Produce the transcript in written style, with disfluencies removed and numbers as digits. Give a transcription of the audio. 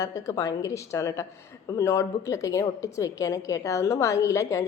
പിള്ളേർക്കൊക്കെ ഭയങ്കര ഇഷ്ടമാണ് കേട്ടോ. നോട്ട്ബുക്കിലൊക്കെ ഇങ്ങനെ ഒട്ടിച്ച് വെക്കാനൊക്കെ ആയിട്ട്. അതൊന്നും വാങ്ങിയില്ല ഞാൻ.